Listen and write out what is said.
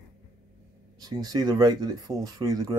So you can see the rate that it falls through the